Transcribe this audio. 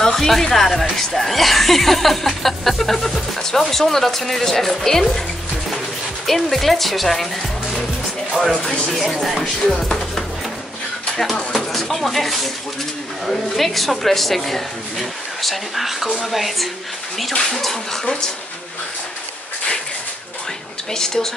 Mogen jullie raden waar ik sta? Ja. Het is wel bijzonder dat we nu dus echt in de gletsjer zijn. Ja, het is allemaal echt niks van plastic. We zijn nu aangekomen bij het middelpunt van de grot. Kijk, mooi. We moeten een beetje stil zijn.